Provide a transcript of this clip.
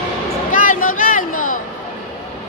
Calmo, calmo!